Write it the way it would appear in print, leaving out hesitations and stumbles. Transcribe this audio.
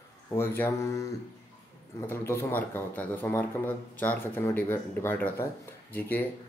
वो एग्ज़ाम मतलब 200 मार्क का होता है। 200 मार्क का मतलब 4 सेक्शन में डिवाइड रहता है, जीके,